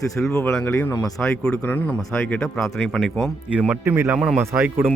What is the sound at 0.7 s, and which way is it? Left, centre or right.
Speech, left.